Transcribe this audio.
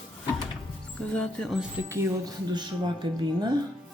Сказати, ось такий от душова кабіна.